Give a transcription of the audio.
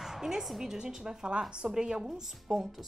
E nesse vídeo a gente vai falar sobre aí alguns pontos.